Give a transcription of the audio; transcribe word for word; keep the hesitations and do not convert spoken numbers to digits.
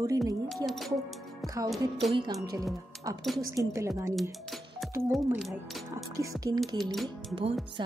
ज़रूरी नहीं है कि आपको खाओगे तो ही काम चलेगा, आपको तो स्किन पे लगानी है। तो वो मलाई आपकी स्किन के लिए बहुत।